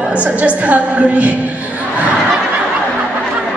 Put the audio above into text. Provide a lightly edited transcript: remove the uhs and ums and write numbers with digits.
Also just hungry.